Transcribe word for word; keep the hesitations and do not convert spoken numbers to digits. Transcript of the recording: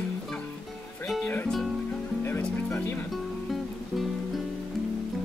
Frank geliyor musun? Evet, lütfen. Tutayım mı?